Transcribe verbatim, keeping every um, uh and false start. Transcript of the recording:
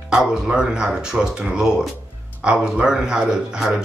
I was learning how to trust in the Lord. I was learning how to how to.